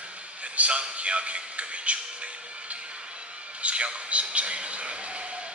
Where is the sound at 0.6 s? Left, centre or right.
Right.